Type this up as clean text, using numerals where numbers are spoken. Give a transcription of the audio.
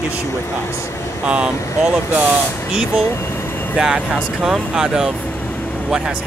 Issue with us. All of the evil that has come out of what has